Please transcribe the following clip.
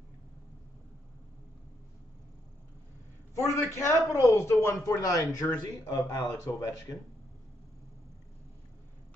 For the Capitals, the 149 jersey of Alex Ovechkin.